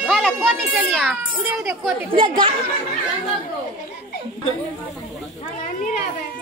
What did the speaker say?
कोती चलिया, उदे, उदे कोती।